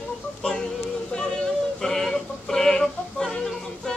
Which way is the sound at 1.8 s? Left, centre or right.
Centre.